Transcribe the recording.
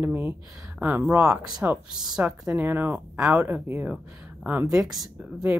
Me. Rocks help suck the nano out of you. Vicks.